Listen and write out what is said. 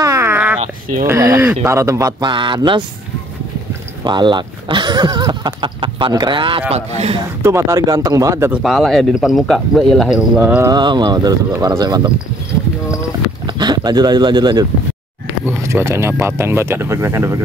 Taruh tempat panas. Palak. Pankreas, tuh matahari ganteng banget di atas pala ya, di depan muka. Wa ilaha illallah, mau terus panasnya mantap. Lanjut. Wah, cuacanya paten banget ya. Ada pergerakan.